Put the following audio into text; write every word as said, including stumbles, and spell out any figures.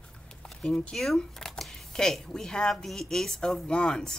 Thank you. Okay, we have the Ace of Wands.